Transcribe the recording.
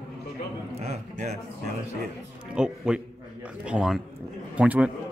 Oh, yeah. Yeah, I don't see it. Oh, wait. Hold on. Point to it.